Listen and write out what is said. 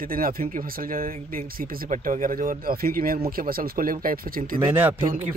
अफीम की फसल जो सीपीसी पट्टे वगैरह जो अफीम की मुख्य फसल उसको लेकर काफी चिंतित। मैंने अफीम की।